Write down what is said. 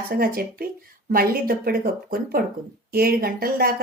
చెప్పి మళ్ళీ దుప్పటి కప్పుకొని పడుకుంది. 7 గంటల దాకా.